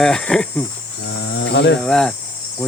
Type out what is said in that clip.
Kale.